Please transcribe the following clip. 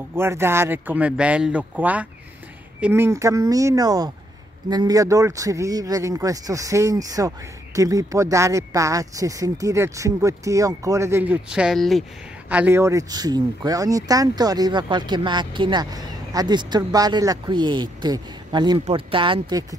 Guardare com'è bello qua e mi incammino nel mio dolce vivere in questo senso che mi può dare pace, sentire il cinguettio ancora degli uccelli alle ore 5. Ogni tanto arriva qualche macchina a disturbare la quiete, ma l'importante è che